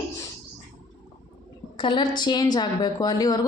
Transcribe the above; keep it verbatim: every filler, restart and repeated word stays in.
Colour change ಆಗಬೇಕು ಅಲ್ಲಿವರೆಗೂ.